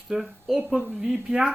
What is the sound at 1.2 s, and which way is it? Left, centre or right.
Speech, centre.